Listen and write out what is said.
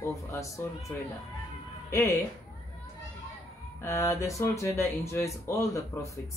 Of a sole trader. A, the sole trader enjoys all the profits.